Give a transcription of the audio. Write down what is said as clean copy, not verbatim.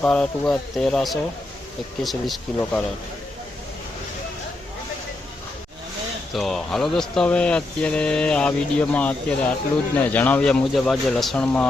का रेट हुआ 1321 20 किलो का रेट। તો હાલો દોસ્તો, હવે અત્યારે આ વિડીયોમાં અત્યારે આટલું જ ને જણાવ્યા મુજબ આજે લસણમાં.